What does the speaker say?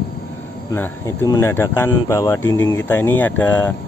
Nah, itu menandakan bahwa dinding kita ini ada